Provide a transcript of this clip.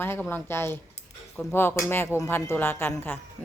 มาให้กำลังใจ คุณพ่อคุณแม่คมพันธ์ตุลากันค่ะ